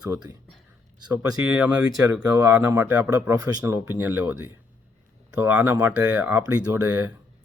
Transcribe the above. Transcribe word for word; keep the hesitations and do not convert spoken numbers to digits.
હતી. સો પછી અમે વિચાર્યું કે હવે આના માટે આપણે પ્રોફેશનલ ઓપિનિયન લેવો જોઈએ. તો આના માટે આપણી જોડે.